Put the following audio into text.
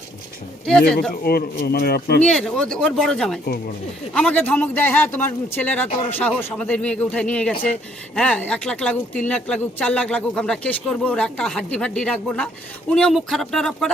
ঠিক আছে? মেয়ে বলতে ওর মানে আপনার মেয়ের, ওর বড় জামাই। ও বড়। আমাকে ধমক দেয়, হ্যাঁ তোমার ছেলেরা তোর সাহস আমাদের মেয়েকে উঠায় নিয়ে গেছে, হ্যাঁ 1 লাখ লাগুক, 3 লাখ লাগুক, 4 লাখ লাগুক, আমরা কেস করবো, ওর একটা হাড্ডি ফাড্ডি রাখবো না। উনিও মুখ খারাপ টারাপ করে।